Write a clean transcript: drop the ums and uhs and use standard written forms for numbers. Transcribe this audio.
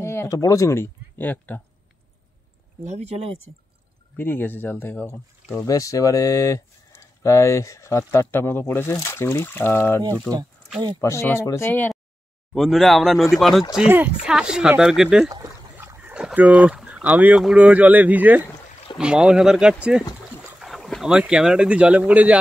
একটা বড় চিংড়ি, এই একটা লাভই চলে গেছে, বেরিয়ে গেছে জাল থেকে এখন। তো বেশ, এবারে প্রায় 7-8টা মতো পড়েছে চিংড়ি, আর দুটো পার্শে মাছ পড়েছে। বন্ধুরা আমরা নদী পার হচ্ছি সাঁতার কেটে, তো আমিও পুরো জলে ভিজে, মাও সাঁতার কাটছে। আমার ক্যামেরাটা যদি জলে পড়ে যায়।